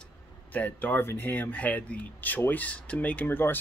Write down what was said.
that Darvin Ham had the choice to make in regards